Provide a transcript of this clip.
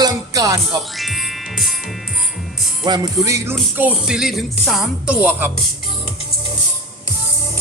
ลังการครับ แว่น Mercury รุ่น Gold Series ถึง 3 ตัวครับ